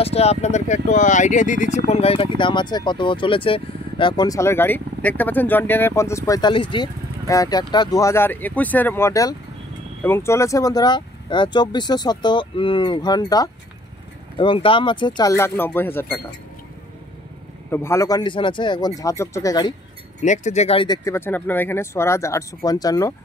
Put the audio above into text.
আপনাদেরকে একটু আইডিয়া দিয়ে দিচ্ছি কোন গাড়িটা কি দাম আছে, কত চলেছে, কোন সালের গাড়ি। দেখতে পাচ্ছেন জন ডিয়ারের 5045 জি ট্র্যাক্টর, 2021-এর মডেল এবং চলেছে বন্ধুরা 2400 ঘন্টা এবং দাম আছে 4,90,000 টাকা। তো ভালো কন্ডিশন আছে, একদম ঝাঁ চকচকে গাড়ি। নেক্সট যে গাড়ি দেখতে পাচ্ছেন আপনারা এখানে স্বরাজ 855।